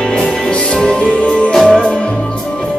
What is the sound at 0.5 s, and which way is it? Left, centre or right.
Music, centre.